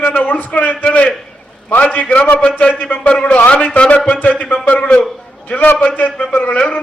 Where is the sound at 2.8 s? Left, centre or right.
Left.